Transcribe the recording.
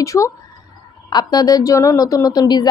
কিছু আপনাদের জন্য নতুন নতুন ডিজাইন।